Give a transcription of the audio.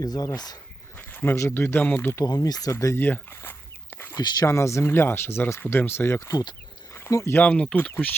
І зараз ми вже дійдемо до того місця, де є піщана земля. Ще зараз подивимося, як тут. Ну, явно тут кущі.